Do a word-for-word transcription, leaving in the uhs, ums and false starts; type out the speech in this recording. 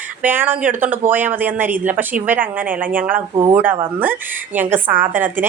വേണമെങ്കിൽ എടുത്തുകൊണ്ട് പോയാൽ മതി എന്ന രീതിയിലാണ്. പക്ഷേ ഇവരങ്ങനെയല്ല, ഞങ്ങളെ കൂടെ വന്ന് ഞങ്ങൾക്ക് സാധനത്തിന്.